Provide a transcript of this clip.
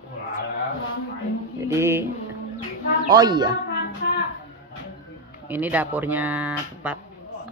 Jadi, oh iya, ini dapurnya tempat.